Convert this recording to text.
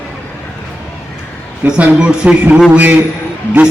कसरगोड से शुरू हुए।